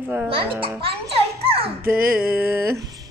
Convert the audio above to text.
Mami tak pandai kan? Duh.